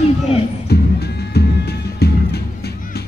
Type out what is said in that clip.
Chief guest.